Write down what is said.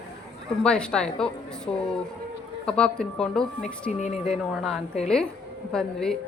ತುಂಬ ಇಷ್ಟ ಆಯಿತು. ಸೊ ಕಬಾಬ್ ತಿನ್ಕೊಂಡು ನೆಕ್ಸ್ಟ್ ಇನ್ನೇನಿದೆ ನೋಡೋಣ ಅಂಥೇಳಿ ಬಂದ್ವಿ.